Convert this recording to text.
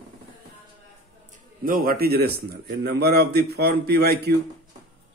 Now what is rational? A number of the form p by q.